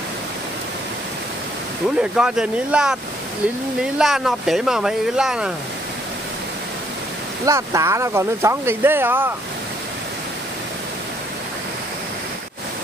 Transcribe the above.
Lub niag ko ces nws laj no pem mas mas laj na. Laj tav no kom nws txhob nqis dej os.